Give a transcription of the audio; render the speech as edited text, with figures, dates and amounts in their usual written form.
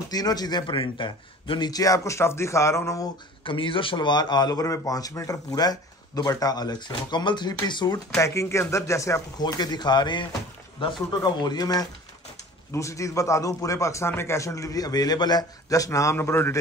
तीनों चीज़ें प्रिंट है। जो नीचे आपको स्टफ दिखा रहा हूँ ना, वो कमीज़ और शलवार ऑल ओवर में 5 मीटर पूरा है, दुपट्टा अलग से। मुकम्मल 3 piece suit packing के अंदर जैसे आपको खोल के दिखा रहे हैं। 10 सूटों का वॉल्यूम है। दूसरी चीज़ बता दूं, पूरे पाकिस्तान में cash on delivery available है। जस्ट नाम, नंबर और डिटेल।